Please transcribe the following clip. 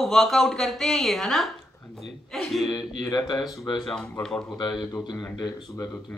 Workout करते हैं ये, है ना? हाँ जी, ये रहता है, सुबह शाम वर्कआउट होता है, ये 2-3 घंटे सुबह, 2-3।